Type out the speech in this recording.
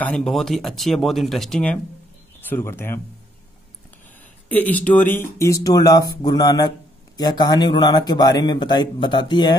कहानी बहुत ही अच्छी है, बहुत इंटरेस्टिंग है। शुरू करते हैं। A story is told of Guru Nanak. यह कहानी गुरु नानक के बारे में बताती है।